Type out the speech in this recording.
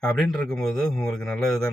அப்படின்னு இருக்கும்போது உங்களுக்கு நல்லது தான்.